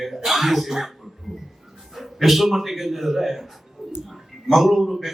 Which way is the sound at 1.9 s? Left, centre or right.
Centre.